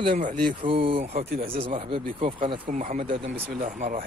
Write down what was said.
السلام عليكم خوتي العزاز، مرحبا بكم في قناتكم محمد آدم. بسم الله الرحمن الرحيم.